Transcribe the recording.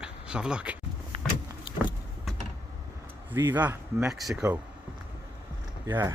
Let's have a look. Viva Mexico. Yeah.